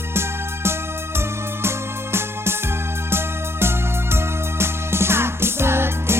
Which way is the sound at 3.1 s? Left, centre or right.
Right.